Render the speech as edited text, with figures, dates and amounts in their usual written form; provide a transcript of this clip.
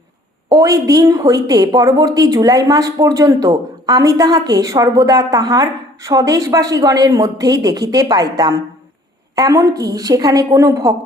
ওই দিন হইতে পরবর্তী জুলাই মাস পর্যন্ত আমি তাহাকে সর্বদা তাহার স্বদেশবাসীগণের মধ্যেই দেখিতে পাইতাম। এমনকি সেখানে কোনো ভক্ত।